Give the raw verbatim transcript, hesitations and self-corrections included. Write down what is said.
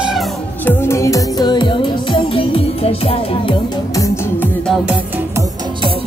除你的所有相遇在沙里游，明知道马自头。却。